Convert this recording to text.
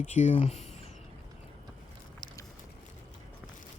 You.